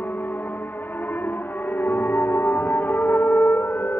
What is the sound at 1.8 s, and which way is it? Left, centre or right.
Music, left.